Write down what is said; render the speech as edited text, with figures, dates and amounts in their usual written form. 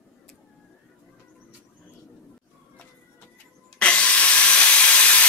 (no speech)